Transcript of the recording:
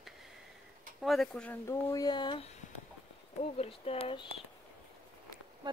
Władek urzęduje. Ugryź też.